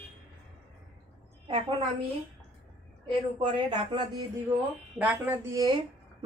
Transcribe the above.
এখন আমি এর উপরে ঢাকনা দিয়ে দিব। ঢাকনা দিয়ে।